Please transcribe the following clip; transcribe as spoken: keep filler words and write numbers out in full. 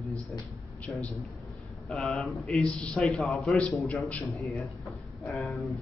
It is they've chosen, um, is to take our very small junction here and